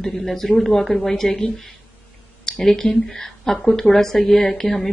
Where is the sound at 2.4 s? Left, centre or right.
Centre.